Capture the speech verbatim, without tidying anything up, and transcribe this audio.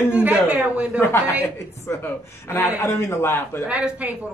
Through that damn window, okay? Right. So, and I, I don't mean to laugh, but that is painful.